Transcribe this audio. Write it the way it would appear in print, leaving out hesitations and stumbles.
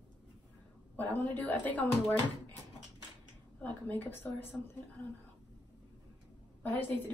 What I want to do, I think I want to work like a makeup store or something. I don't know. But I just need to do